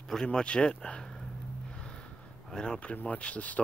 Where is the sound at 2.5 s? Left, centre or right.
Centre.